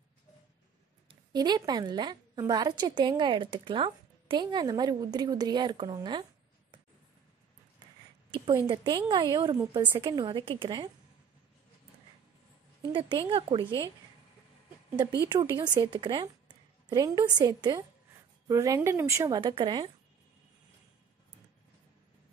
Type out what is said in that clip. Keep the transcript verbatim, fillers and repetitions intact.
இதே பேனில் நம்ம அரைச்ச தேங்காய் எடுத்துக்கலாம். தேங்காய் இந்த மாதிரி உதிரி உதிரியாக இருக்கணுங்க. இப்போ இந்த தேங்காயை ஒரு முப்பது செகண்ட் வதக்கிக்கிறேன். இந்த தேங்காய் கூடயே இந்த பீட்ரூட்டையும் சேர்த்துக்கிறேன். ரெண்டும் சேர்த்து ஒரு ரெண்டு நிமிஷம் வதக்குறேன்.